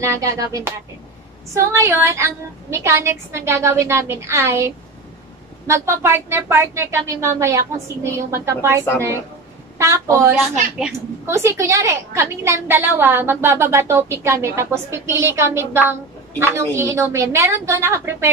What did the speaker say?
Na gagawin natin. So ngayon, ang mechanics ng gagawin namin ay magpa-partner-partner kami mamaya kung sino yung magka-partner. Tapos, kung si kunyari, kaming lang dalawa, magbababa topic kami, tapos pipili kami ng anong iinumin. Meron doon naka-prepare.